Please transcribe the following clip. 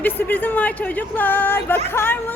Bir sürprizim var çocuklar. Bakar.